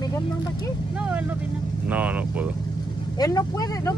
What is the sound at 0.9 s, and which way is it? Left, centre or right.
Speech, centre.